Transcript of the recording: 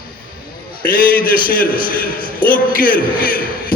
এই দেশের ঐক্যের।